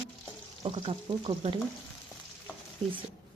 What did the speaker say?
ఒక కప్పు కొబ్బరి పీసు.